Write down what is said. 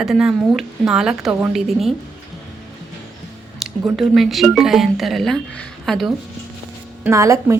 ಅದನ್ನು 3-4 ತೊಗೊಂಡಿದ್ದೀನಿ. ಗುಂಟೂರು ಮೆಣಸಿನ್ಕಾಯಿ ಅಂತಾರಲ್ಲ ಅದು 4.